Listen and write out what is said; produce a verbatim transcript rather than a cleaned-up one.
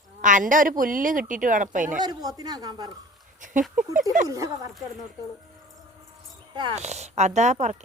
അന്റെ ഒരു പുല്ല് കിട്ടിയിട്ട് വേണം ഇപ്പൊ അതിനെ. ഒരു പോത്തിനാക്കാൻ പറ, കുട്ടി പുല്ലൊക്കെ പറിച്ചെടുത്ത് കൊടുത്തോളൂ. അതാ പറ.